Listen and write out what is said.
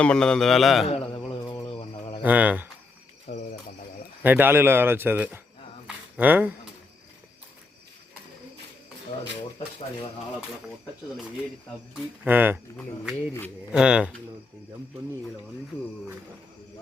பண்ணது அந்த வேலை. வேலை எவ்வளோ எவ்வளோ பண்ண வேலை. ஆ. எவ்வளோ பண்ண வேலை. நைட்டு ஆளுகளை வர வச்சது. ஆ. அதாவது ஒட்டச்சாலி ஆளப்பில் ஒட்டச்சதில் ஏறி தப்பி. ஆ. இதில் ஏறி. ஆ. இதில் ஒருத்தன் ஜம்ப் பண்ணி இதில் வந்து.